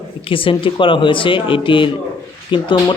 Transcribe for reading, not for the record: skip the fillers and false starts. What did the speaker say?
কিচেনটি করা হয়েছে, এটির কিন্তু।